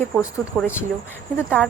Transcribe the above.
প্রস্তুত করেছিল, কিন্তু তার।